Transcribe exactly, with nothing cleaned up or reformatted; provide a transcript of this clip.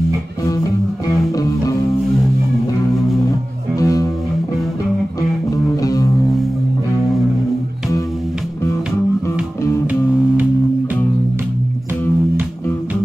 (no speech)